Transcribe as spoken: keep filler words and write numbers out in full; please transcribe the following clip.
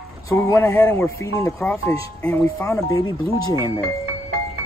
So we went ahead and we're feeding the crawfish, and we found a baby blue jay in there.